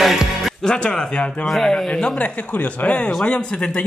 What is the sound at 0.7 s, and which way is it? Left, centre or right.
Speech, centre.